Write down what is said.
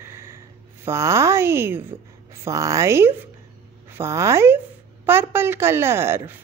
5, 5, 5 purple color.